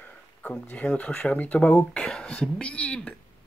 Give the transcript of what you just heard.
Comme dirait notre cher ami Tomahawk, c'est bib.